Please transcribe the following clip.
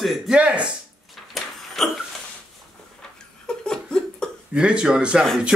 Yes. You need to understand, we